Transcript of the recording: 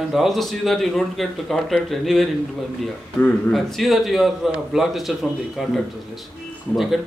And also see that you don't get contract anywhere in India. I see that you are blacklisted from the contractors list.